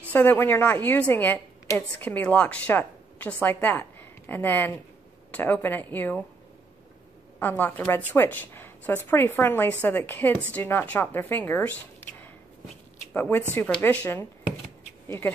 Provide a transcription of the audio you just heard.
So that when you're not using it, it can be locked shut just like that. And then to open it, you unlock the red switch. So it's pretty friendly so that kids do not chop their fingers. But with supervision, you could